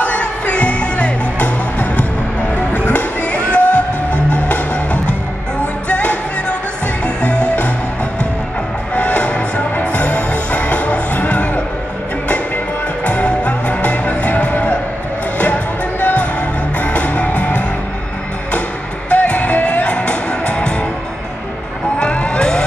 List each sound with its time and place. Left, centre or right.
0.0 s music: left
5.9 s music: left
7.2 s music: left
13.0 s music: left
19.0 s music: left
22.0 s vehicle: left